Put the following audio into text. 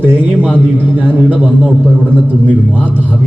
തേങ്ങയും മാന്തിയിട്ട് ഞാൻ ഇവിടെ വന്ന ഉടനെ തിന്നിരുന്നു. ആ.